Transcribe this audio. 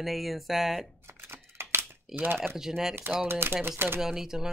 Inside. Y'all epigenetics, all that type of stuff y'all need to learn.